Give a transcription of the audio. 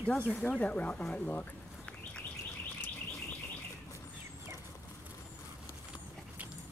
Doesn't go that route. All right, look.